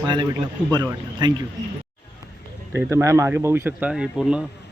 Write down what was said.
पाहायला भेटलं, खूप बरं वाटलं. Thank you. तर इथं मॅम मागे बघू शकता, हे पूर्ण.